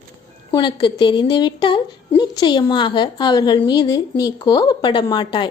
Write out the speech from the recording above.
உனக்கு தெரிந்துவிட்டால் நிச்சயமாக அவர்கள் மீது நீ கோபப்பட மாட்டாய்.